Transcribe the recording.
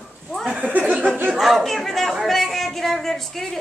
What? I'll give her that one, but I gotta get over there to scoot it.